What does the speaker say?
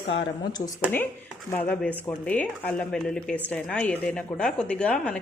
కారము చూసుకొని బాగా వేసుకోండి. అల్లం వెల్లుల్లి పేస్ట్ అయినా ఏదైనా కూడా కొద్దిగా మనకి.